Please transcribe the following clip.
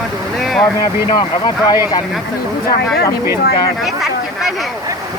พ่อแม่พี่น้องก็มาซอยกัน จำเป็นกัน ไอ้สันกินไปเนี่ย